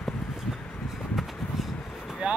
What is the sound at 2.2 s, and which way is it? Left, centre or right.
Vehicle, right.